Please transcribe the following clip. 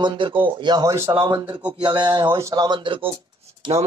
मंदिर को या होयसला मंदिर को किया गया है। होयसला मंदिर को नाम।